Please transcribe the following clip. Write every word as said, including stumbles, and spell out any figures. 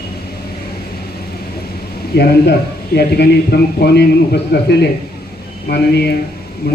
यानंतर या ठिकाणी प्रमुख पाहुणे म्हणून उपस्थित असलेले माननीय.